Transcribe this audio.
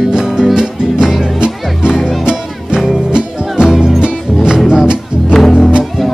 Sola.